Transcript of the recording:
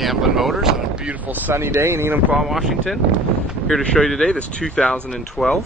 Gamblin Motors on a beautiful sunny day in Enumclaw, Washington. Here to show you today this 2012